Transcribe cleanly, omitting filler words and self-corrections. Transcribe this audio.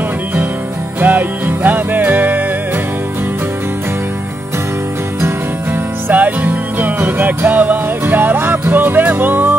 に泣いたね。財布の中は空っぽでも。